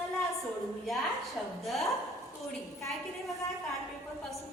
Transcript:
चला सोडवूया शब्द कोडी. काय केले बघा, कार्ड पेपर पासून.